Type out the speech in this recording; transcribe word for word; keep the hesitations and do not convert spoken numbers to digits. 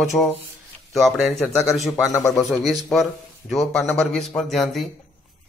છો. તો આપણે એની ચર્ચા કરીશું પાન નંબર બસો વીસ પર. જો પાન નંબર વીસ પર ધ્યાનથી.